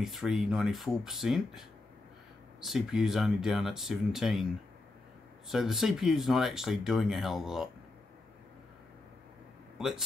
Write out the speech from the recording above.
93, 94%. CPU's only down at 17. So the CPU's not actually doing a hell of a lot. Let's